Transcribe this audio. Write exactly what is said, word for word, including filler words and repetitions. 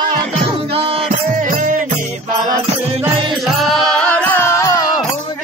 Nepal.